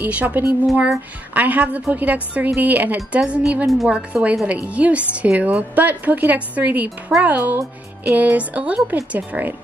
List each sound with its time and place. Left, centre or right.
0.0 s a woman's voice: right
3.6 s a woman's voice: centre
3.9 s a woman's voice: centre